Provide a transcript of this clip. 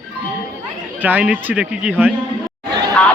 Try নিচ্ছি, দেখি কি হয়।